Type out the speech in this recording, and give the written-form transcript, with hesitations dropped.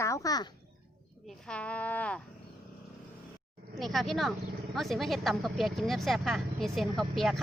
าวค่ะ สวัสดีค่ะ นี่ค่ะพี่น้องเฮาสิมาเฮ็ดตำข้าวเปียกกินแซ่บๆค่ะนี่เส้นข้าวเปียกค่ะ